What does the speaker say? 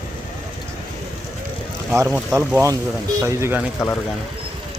ఆరు ముహూర్తాలు బాగుంది చూడండి, సైజు కానీ కలర్ కానీ.